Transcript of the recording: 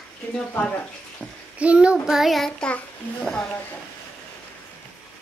Կինո բարակ։ Կինո բարակա։ Կինո բարակա։